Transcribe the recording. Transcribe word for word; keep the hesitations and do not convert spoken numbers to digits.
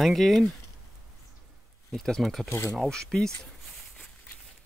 Reingehen. Nicht, dass man Kartoffeln aufspießt.